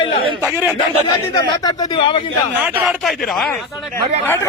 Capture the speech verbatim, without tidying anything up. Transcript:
ಇದನ್ನ ತೆಗೀರಿ ಅಂತ ಹೇಳ್ತಾ ಇದ್ದೀನಿ. ಮಾತಾಡ್ತಾ ಇದೀವಿ ಆವಾಗಿಂದ. ನಾಟಕ ಆಡ್ತಾ ಇದ್ದೀರಾ? ನಾಟಕ.